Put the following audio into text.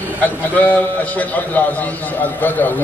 Al-Imam Sheikh Abdulaziz Al-Badawi.